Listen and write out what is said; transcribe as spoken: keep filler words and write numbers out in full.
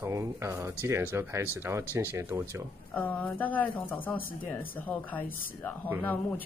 从呃几点的时候开始，然后进行了多久？呃，大概从早上十点的时候开始，然后那目前。